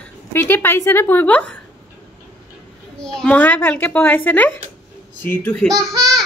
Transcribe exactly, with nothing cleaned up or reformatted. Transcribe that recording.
প্ৰীতি পাৰিছেনে পঢ়িব? মহাই ভালকে পঢ়াইছেনে? চিটো।